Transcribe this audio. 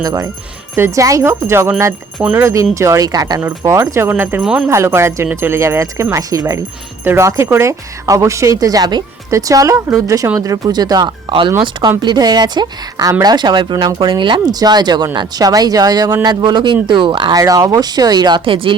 করে। তো যাই হোক, জগন্নাথ 15 দিন জ্বরে কাটানোর পর জগন্নাথের মন ভালো করার জন্য চলে যাবে আজকে মাসির বাড়ি। তো রথে করে অবশ্যই তো যাবে। তো চলো, রুদ্র সমুদ্র পুজো তো অলমোস্ট কমপ্লিট হয়ে গেছে, আমরাও সবাই প্রণাম করে নিলাম। জয় জগন্নাথ, সবাই জয় জগন্নাথ বলো কিন্তু। আর অবশ্যই রথে।